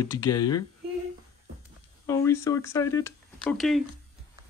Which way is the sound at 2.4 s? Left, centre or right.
Centre.